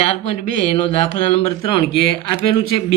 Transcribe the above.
4.2 એનો દાખલા નંબર 3 કે આપેલું છે.